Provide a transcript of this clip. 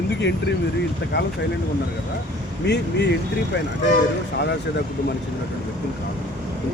ఎందుకు ఎంట్రీ? మీరు ఇంతకాలం సైలెంట్గా ఉన్నారు కదా, మీ ఎంట్రీ పైన అంటే మీరు సాదాసీదా కుటుంబానికి చెందినటువంటి వ్యక్తులు కాదు.